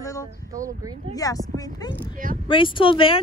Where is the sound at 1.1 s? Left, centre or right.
Centre.